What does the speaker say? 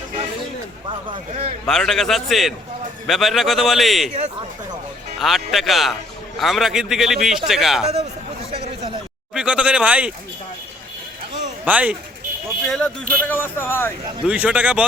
12 টাকা চাচ্ছেন। ব্যাপারীরা কত বলে? 8 টাকা। আমরা কিনতে গেলি 20 টাকা। কপি কত করে ভাই? ভাই কপি হলো 200 টাকা বস্তা ভাই। 200 টাকা।